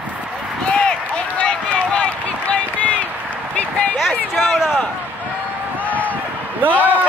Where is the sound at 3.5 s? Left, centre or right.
Left.